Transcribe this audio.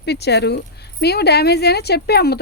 ఇచ్చారు. మేము డ్యామేజ్ అయినా చెప్పి అమ్ముతున్నాం.